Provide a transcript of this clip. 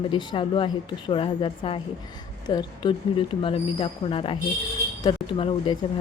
शालू आहे तो 16,000चा आहे. तर तो व्हिडिओ तुम्हाला मी दाखवणार आहे. तर तुम्हाला उद्याच्या भागात.